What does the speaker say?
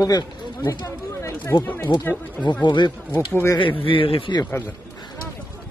Vous pouvez vérifier, madame.